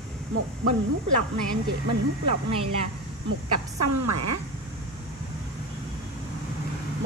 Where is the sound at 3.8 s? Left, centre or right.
Right.